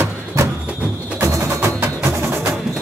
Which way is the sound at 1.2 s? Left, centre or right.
Right.